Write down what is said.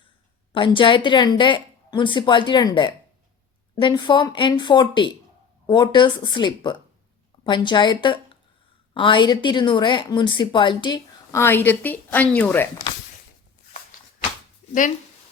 Panchayat 2, municipality 2. Then form N40, voters slip, panchayat 1200, municipality 1500. Then